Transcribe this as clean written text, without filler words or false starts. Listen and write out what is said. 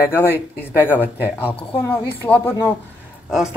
Izbegavate alkoholno, vi slobodno.